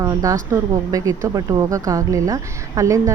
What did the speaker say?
ದಾಸನೂರ್ಗೆ ಹೋಗಬೇಕಿತ್ತು, ಬಟ್ ಹೋಗೋಕ್ಕಾಗಲಿಲ್ಲ. ಅಲ್ಲಿಂದ.